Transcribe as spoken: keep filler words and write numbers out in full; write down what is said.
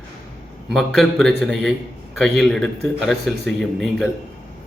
மக்கள் பிரச்சனையை கையில் எடுத்து அரசியல் செய்யும் நீங்கள்.